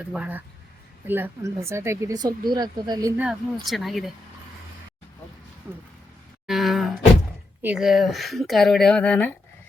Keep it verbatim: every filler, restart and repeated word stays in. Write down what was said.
ಅದು ಭಾಳ ಎಲ್ಲ ಒಂದು ಹೊಸ ಟೈಪ್ ಇದೆ. ಸ್ವಲ್ಪ ದೂರ ಆಗ್ತದೆ ಅಲ್ಲಿಂದ, ಅದು ಚೆನ್ನಾಗಿದೆ. ಆ, ಈಗ ಕಾರ್ ಹೊಡೆಯೋದಾನ.